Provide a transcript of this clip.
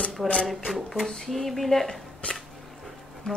Incorporare il più possibile.